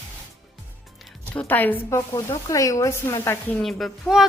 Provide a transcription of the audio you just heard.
Tutaj z boku dokleiłyśmy taki niby płot.